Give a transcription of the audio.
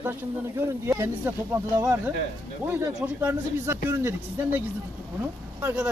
Taşındığını görün diye kendisi de toplantıda vardı. O yüzden çocuklarınızı bizzat görün dedik. Sizden de gizli tuttuk bunu. Arkadaşlar.